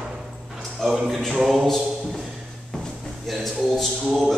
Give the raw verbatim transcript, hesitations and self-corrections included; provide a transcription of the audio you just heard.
Oven controls. Yeah, it's old school, but